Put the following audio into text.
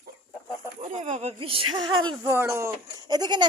ওরে বাবা, বিশাল বড়। এদিকে।